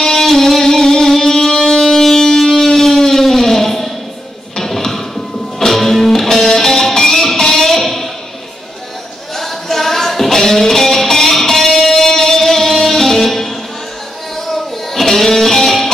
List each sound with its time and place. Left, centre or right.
0.0 s music: centre
2.5 s music: centre
4.6 s a sound: centre
5.7 s music: centre
7.7 s a sound: centre
9.3 s music: centre